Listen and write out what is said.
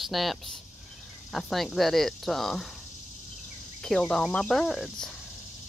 Snaps. I think that it killed all my buds.